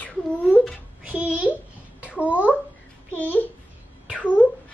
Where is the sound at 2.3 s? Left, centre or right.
Right.